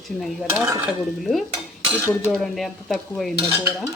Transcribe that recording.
వచ్చినాయి కదా పుట్టగొడుగులు. ఇప్పుడు చూడండి ఎంత తక్కువైందో కూర.